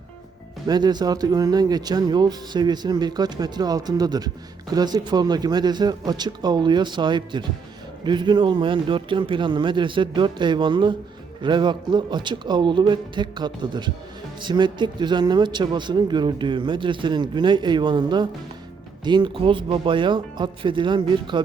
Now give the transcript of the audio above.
Medrese artık önünden geçen yol seviyesinin birkaç metre altındadır. Klasik formdaki medrese açık avluya sahiptir. Düzgün olmayan dörtgen planlı medrese dört eyvanlı, revaklı, açık avlulu ve tek katlıdır. Simetrik düzenleme çabasının görüldüğü medresenin güney eyvanında Dinkoz Baba'ya atfedilen bir kabir.